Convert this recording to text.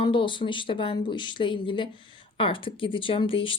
Olsun işte ben bu işle ilgili artık gideceğim, değiştireceğim.